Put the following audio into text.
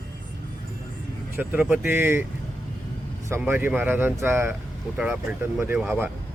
छत्रपती संभाजी महाराजांचा पुतळा फलटणमध्ये व्हावा.